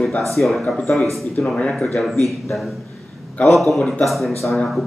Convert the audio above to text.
Eksploitasi oleh kapitalis, itu namanya kerja lebih. Dan kalau komoditasnya misalnya aku